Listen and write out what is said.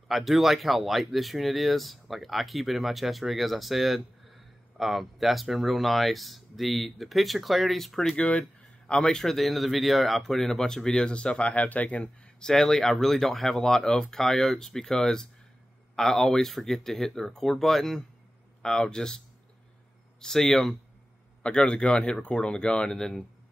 I do like how light this unit is. Like, I keep it in my chest rig, as I said. That's been real nice. The picture clarity is pretty good. I'll make sure at the end of the video I put in a bunch of videos and stuff I have taken. Sadly, I really don't have a lot of coyotes because I always forget to hit the record button. I'll just see them. I go to the gun, hit record on the gun, and then